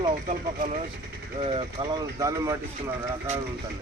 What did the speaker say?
అవతల పక్కన కలం దాన్ని మాటిస్తున్నారు రకాలు ఉంటుంది.